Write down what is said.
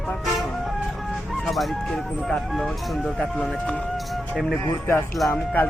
সবার ঈদ কিরকম কাটলো, সুন্দর কাটলো নাকি? এমনি ঘুরতে আসলাম কাল।